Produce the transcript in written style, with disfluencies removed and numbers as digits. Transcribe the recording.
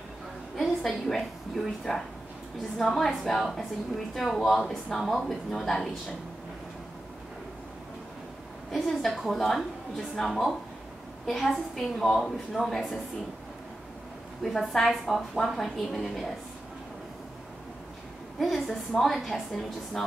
This is the urethra, which is normal as well as the urethral wall is normal with no dilation. This is the colon, which is normal. It has a thin wall with no masses seen, with a size of 1.8 millimeters. This is the small intestine, which is normal.